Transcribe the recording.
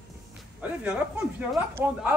Allez, viens la prendre, viens la prendre.